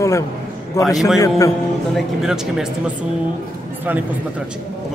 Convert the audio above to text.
Levo. Gore Pa imaju na nekim biračkim mestima su strani posmatrači.